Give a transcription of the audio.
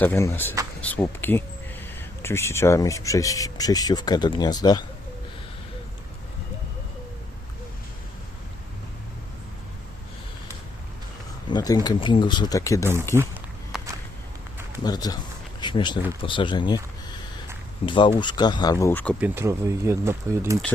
Stawiane słupki. Oczywiście trzeba mieć przejściówkę do gniazda. Na tym kempingu są takie domki. Bardzo śmieszne wyposażenie. Dwa łóżka albo łóżko piętrowe i jedno pojedyncze.